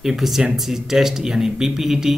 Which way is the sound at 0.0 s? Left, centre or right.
Centre.